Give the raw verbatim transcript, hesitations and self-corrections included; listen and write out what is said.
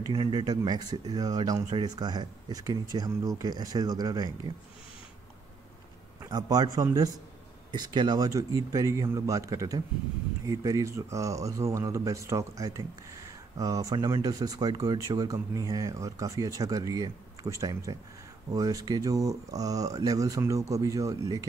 Hundred तक max down side इसका है, इसके नीचे हम लोग के एस एल वगैरह रहेंगे। Apart from this, इसके अलावा जो ईद पेरी की हम लोग बात कर रहे थे, Eid Parry is also one of the best stock I think. Fundamentals is quite good, sugar company है और काफ़ी अच्छा कर रही है कुछ टाइम से। और इसके जो लेवल्स हम लोगों को अभी जो लेके।